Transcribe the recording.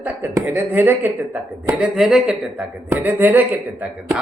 তাক ধেরে ধেরে কেটে তাক ধেরে ধেরে কেটে তাক ধেরে ধেরে কেটে তাক।